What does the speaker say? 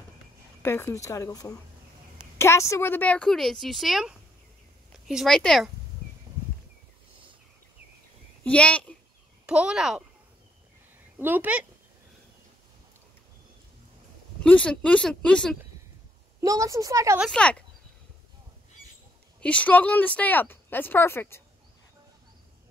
Barracuda's gotta go for him. Cast it where the barracuda is. You see him? He's right there. Yank. Pull it out. Loop it. Loosen, loosen, loosen. No, let some slack out. Let slack. He's struggling to stay up. That's perfect.